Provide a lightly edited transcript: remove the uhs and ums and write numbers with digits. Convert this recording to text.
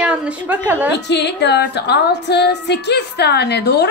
Yanlış bakalım. 2, 4, 6, 8 tane doğru.